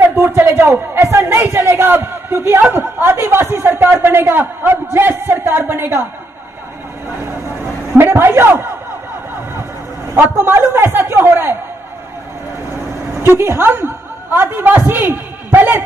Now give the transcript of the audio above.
दूर चले जाओ। ऐसा नहीं चलेगा अब, क्योंकि अब आदिवासी सरकार बनेगा, अब जैस सरकार बनेगा। मेरे भाइयों, आपको मालूम है ऐसा क्यों हो रहा है? क्योंकि हम आदिवासी दलित।